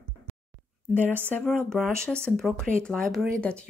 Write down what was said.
There are several brushes in Procreate library that